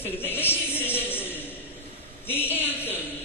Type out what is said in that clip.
Ladies and gentlemen, the anthem.